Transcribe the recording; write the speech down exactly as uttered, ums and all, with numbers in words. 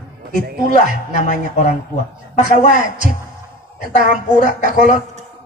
Itulah namanya orang tua. Maka wajib minta hampura ka kolot.